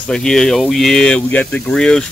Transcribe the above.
Here, oh yeah, we got the grill.